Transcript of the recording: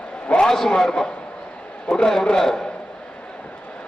வாசு மாடுப்பா. விட்றா விட்றா.